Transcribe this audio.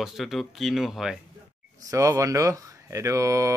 বস্তুটো কিনো হয়। চ' বন্ধু, এইটো।